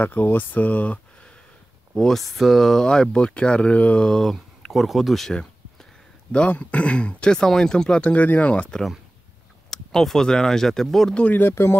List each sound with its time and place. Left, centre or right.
0.0 s speech: left
2.0 s speech: centre; by 4.0 s left
4.0 s speech: centre
6.5 s speech: left
9.7 s speech: centre
11.1 s speech: left
11.5 s speech: left